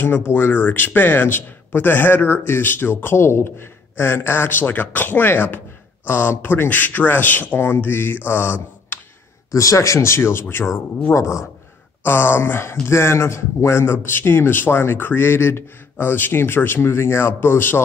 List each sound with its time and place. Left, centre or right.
0.0 s speech: left
9.5 s speech: left
12.0 s speech: left